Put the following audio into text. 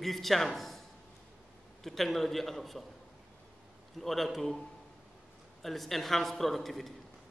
Give chance to technology adoption in order to at least enhance productivity.